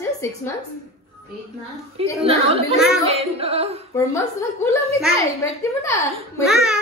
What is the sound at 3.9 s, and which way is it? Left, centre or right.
Speech, centre.